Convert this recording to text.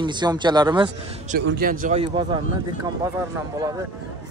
Syomkalarimiz shu Urganch G'oyi bozorini, dehqon bozoridan bo'ladi.